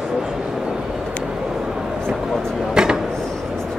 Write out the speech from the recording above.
Znakovací.